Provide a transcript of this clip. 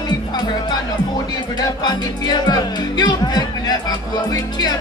Me for work and no food even left on the table. You take me never grow with cable.